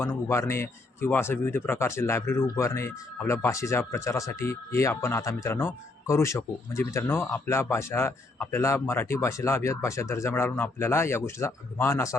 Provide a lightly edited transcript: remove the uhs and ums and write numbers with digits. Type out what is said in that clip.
उभारणे किंवा असं विविध प्रकारचे लायब्ररी उभारणे आपल्या भाषेच्या प्रचारासाठी, हे आपण आता मित्रांनो करू शकू. म्हणजे मित्रांनो, आपल्या भाषा, आपल्याला मराठी भाषेला अभिजात भाषा दर्जा मिळाला, आपल्याला या गोष्टीचा अभिमान असा.